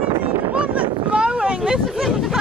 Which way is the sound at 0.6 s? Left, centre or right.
Right.